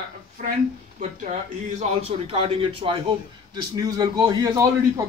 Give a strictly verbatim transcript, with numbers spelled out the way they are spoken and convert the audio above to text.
Friend, but uh, he is also recording it, so I hope this news will go. He has already published.